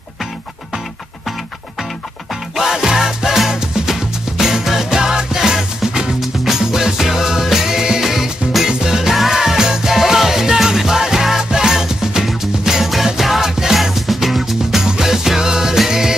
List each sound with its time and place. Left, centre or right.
2.5 s music: centre